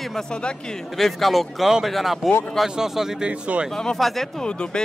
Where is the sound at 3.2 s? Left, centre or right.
Right.